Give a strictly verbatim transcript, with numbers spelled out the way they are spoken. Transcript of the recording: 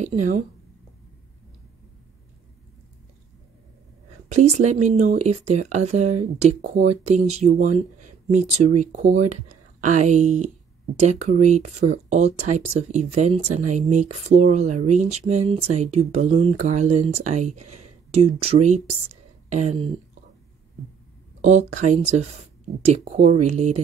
Now. Please let me know if there are other decor things you want me to record. I decorate for all types of events and I make floral arrangements, I do balloon garlands, I do drapes and all kinds of decor related.